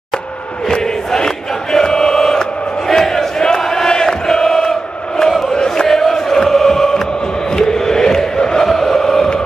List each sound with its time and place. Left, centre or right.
0.7 s crowd: left
3.6 s chant: centre
3.9 s chant: left
8.6 s chant: centre
8.9 s a sound: centre